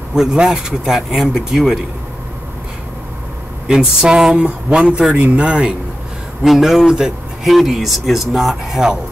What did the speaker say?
We're left with that ambiguity. In Psalm 139, we know that Hades is not hell.